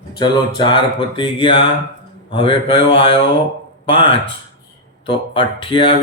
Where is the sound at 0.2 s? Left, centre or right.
Centre.